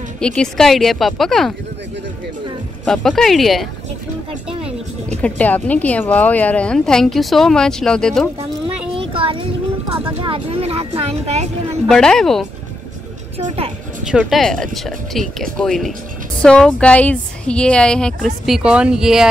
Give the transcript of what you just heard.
ये किसका आइडिया है? पापा का? पापा का आइडिया है, इकट्ठे मैंने किए। इकट्ठे आपने किए हैं। वाह यार Ayan, thank you so much. लाओ दे दो। मम्मा एक और है, लेकिन पापा के हाथ में, मेरे हाथ में आ नहीं पाया, इसलिए मैंने। बड़ा है वो? छोटा है। छोटा है, अच्छा ठीक है, कोई नहीं। सो गाइज ये आए हैं क्रिस्पी कॉर्न, ये।